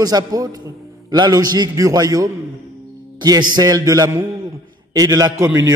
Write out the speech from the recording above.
Aux apôtres la logique du royaume, qui est celle de l'amour et de la communion.